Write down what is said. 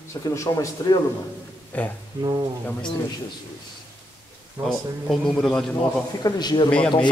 Isso aqui no chão é uma estrela, mano? É. Não. É uma estrela. Jesus. Nossa, ó, o número lá de novo. Fica ligeiro, 66.